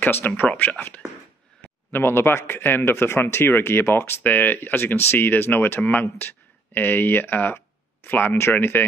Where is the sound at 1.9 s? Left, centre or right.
Left.